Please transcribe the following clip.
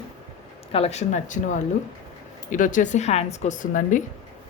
Collection నచ్చిన వాళ్ళు. ఇది వచ్చేసి హ్యాండ్స్కి వస్తుందండి.